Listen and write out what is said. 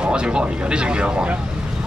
我先看物件，你先起来看。